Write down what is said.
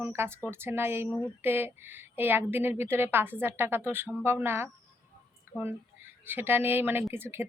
কাজ করছে না এই মুহূর্তে। এই একদিনের ভিতরে 5,000 টাকা তো সম্ভব না। এখন সেটা নিয়েই মানে কিছু খেতে।